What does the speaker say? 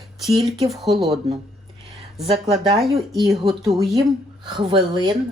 Тільки в холодну. Закладаю і готуємо хвилин.